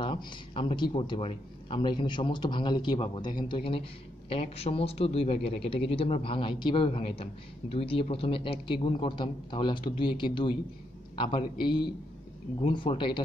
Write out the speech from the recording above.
আমরা কি করতে পারি? আমরা এখানে সমস্ত ভাঙালে কী পাবো? দেখেন তো এখানে এক সমস্ত দুই ভাগের এক, এটাকে যদি আমরা ভাঙাই কীভাবে ভাঙাইতাম? 2 দিয়ে প্রথমে এককে গুণ করতাম, তাহলে আসতো 2 একে 2। আবার এই গুণফলটা এটা।